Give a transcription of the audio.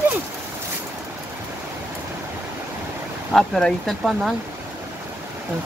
Ah, pero ahí está el panal.